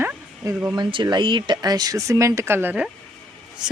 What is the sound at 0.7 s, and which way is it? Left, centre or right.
Speech, right.